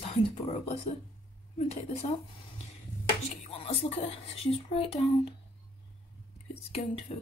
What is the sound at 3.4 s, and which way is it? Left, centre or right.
Speech, centre.